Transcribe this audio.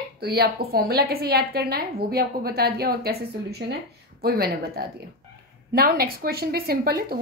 तो ये आपको फॉर्मूला कैसे याद करना है वो भी आपको बता दिया और कैसे सोल्यूशन है वो भी मैंने बता दिया। Now next question भी सिंपल है, तो।